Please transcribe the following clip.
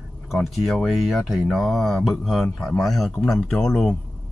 Còn GLE thì nó bự hơn, thoải mái hơn, cũng 5 chỗ luôn.